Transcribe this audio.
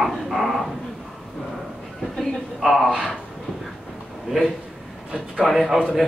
ああ、ね、さっきからね、あの人ね。